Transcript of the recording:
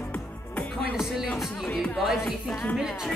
What kind of salutes are you doing, guys? Are you thinking military?